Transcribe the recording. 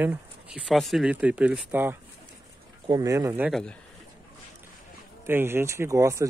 Que facilita aí pra ele estar comendo, né, galera? Tem gente que gosta.